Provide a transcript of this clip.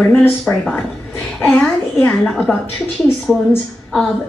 Put them in a spray bottle. Add in about 2 teaspoons of